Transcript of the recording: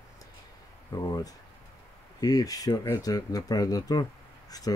Вот. И все это направлено на то, что